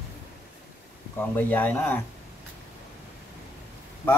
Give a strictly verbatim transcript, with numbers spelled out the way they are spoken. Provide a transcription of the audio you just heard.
Còn bề dài nó nè.